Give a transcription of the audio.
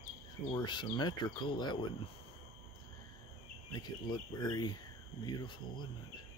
If it were symmetrical, that would make it look very beautiful, wouldn't it?